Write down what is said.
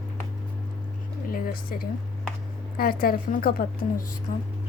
Şöyle göstereyim. Her tarafını kapattınız ustam.